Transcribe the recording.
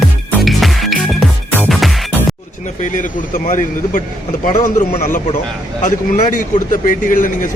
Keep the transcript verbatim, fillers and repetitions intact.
ஒரு சின்ன ஃபெயிலியர் கொடுத்த மாதிரி இருந்தது. பட் அந்த படம் வந்து ரொம்ப நல்ல படம். அதுக்கு முன்னாடி கொடுத்த பேட்டிகள்ல நீங்க.